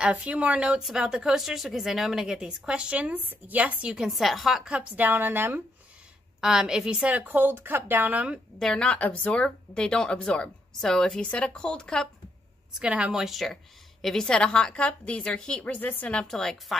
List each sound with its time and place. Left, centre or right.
0.0 s speech: centre
3.9 s a woman's voice: centre
4.6 s a woman's voice: right
6.4 s a woman's voice: centre
8.5 s speech: centre
12.7 s speech: centre; by 16.2 s left
16.2 s speech: centre